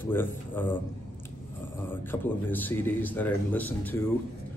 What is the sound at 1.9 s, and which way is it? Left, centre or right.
A man's voice, centre.